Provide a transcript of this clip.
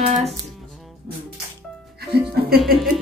Mas.